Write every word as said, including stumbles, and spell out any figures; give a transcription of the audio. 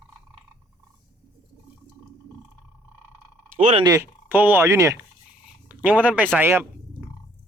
โอ้นั่นดิพ่อวออยู่เนี่ย ยังว่าท่านไปใส่ครับ